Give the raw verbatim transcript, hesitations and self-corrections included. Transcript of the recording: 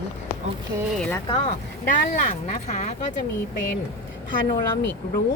โอเค แล้วก็ด้านหลังนะคะก็จะมีเป็น panoramic roof.